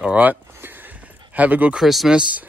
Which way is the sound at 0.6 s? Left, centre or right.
Right.